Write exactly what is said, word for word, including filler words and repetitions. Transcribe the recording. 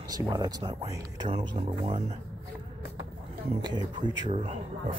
See why that's that way. Eternals number one. Okay, Preacher, a